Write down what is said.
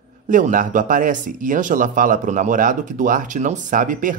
Leonardo aparece e Ângela fala pro namorado que Duarte não sabe perder.